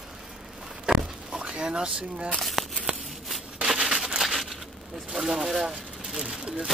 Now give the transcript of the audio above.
Okay, nothing. Kamera.